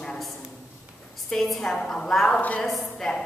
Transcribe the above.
Medicine. States have allowed this, that.